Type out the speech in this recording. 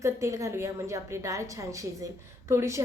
तेल घालूया म्हणजे आपली डाळ छान शिजेल. थोडीशी.